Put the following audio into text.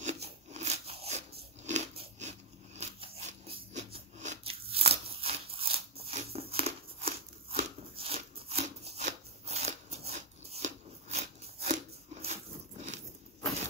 (no speech)